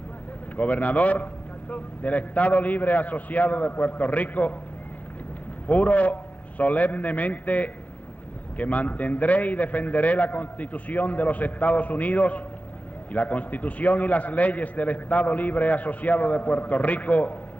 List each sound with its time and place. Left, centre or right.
0.6 s a man's voice: left
5.7 s a man's voice: left